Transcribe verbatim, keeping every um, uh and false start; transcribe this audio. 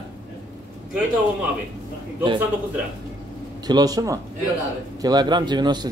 Köy tavuğu mu abi? doksan dokuz lira. Kilosu mu? Evet abi. Kilogram девяносто.